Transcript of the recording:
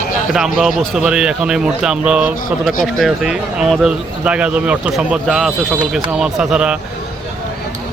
এটা আমরাও বুঝতে পারি। এখন এই মুহূর্তে আমরা কতটা কষ্টে আছি। আমাদের জায়গা জমি অর্থ সম্পদ যা আছে সকল কিছু আমার চাচারা।